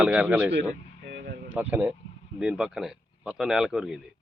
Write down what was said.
4 ఎకరాలు వేసాం. పక్కనే, దీని పక్కనే మొత్తం నేల కొరిగింది.